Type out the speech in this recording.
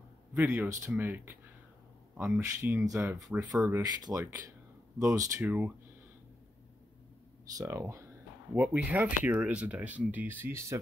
videos to make on machines I've refurbished, like those two. So what we have here is a Dyson DC7.